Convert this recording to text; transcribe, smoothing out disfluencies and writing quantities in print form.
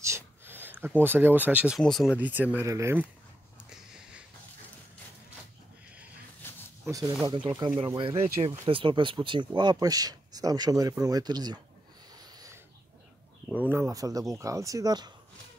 Acum o să le iau, o să așez frumos în lădițe merele. O să le bag într-o cameră mai rece, le stropesc puțin cu apă și să am și o mere până mai târziu. Nu e un an la fel de bun ca alții, dar